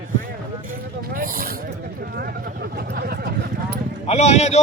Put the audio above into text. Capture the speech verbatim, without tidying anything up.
હાલો, અહીંયા જો.